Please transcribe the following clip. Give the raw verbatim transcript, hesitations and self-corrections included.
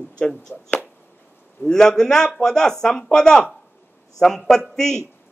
ચંચળ છે. લગ્ન પદ સંપદ, સંપત્તિ.